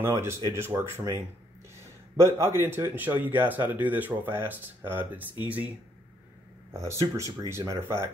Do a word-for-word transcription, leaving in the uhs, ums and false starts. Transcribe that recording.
No, it just, it just works for me. But I'll get into it and show you guys how to do this real fast. Uh, it's easy, uh, super, super easy, as a matter of fact.